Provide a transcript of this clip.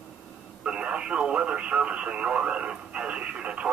The National Weather Service in Norman has issued a